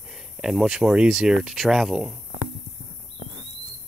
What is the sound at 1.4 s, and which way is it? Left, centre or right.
Speech, centre.